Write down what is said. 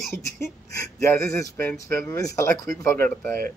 जैसे suspense film में साला कोई पकड़ता है।